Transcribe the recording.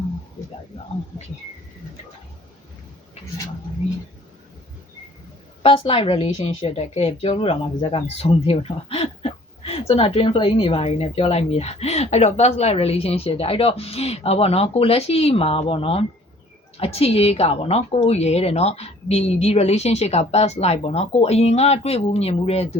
ပြပြပြအောင်။ Okay, past life relationship တဲ့ကဲပြောလို့တော့မှပါးစပ်ကမဆုံးသေးဘူးနော်ကျွန်တော် twin flame နေပါနေပြောလိုက်မိတာ။အဲ့တော့ past life relationship တဲ့အဲ့တော့ပေါ့နော်ကိုလက်ရှိမှာပေါ့နော်အချစ်ရေးကပေါ့နော်ကိုရဲတယ်နော်ဒီ relationship က past life ပေါ့နော်ကိုအရင်ကတွေ့ဘူးမြင်ဘူးတဲ့သူ။